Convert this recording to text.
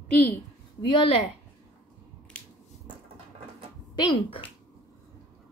T, violet, pink.